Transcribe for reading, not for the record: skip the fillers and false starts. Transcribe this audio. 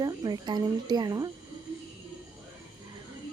Multani മിട്ടിയാണ്.